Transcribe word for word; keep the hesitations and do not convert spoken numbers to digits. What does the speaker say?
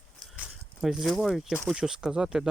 Визрівають, я хочу сказати,